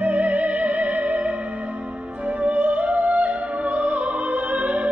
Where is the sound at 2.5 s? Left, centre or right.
Right.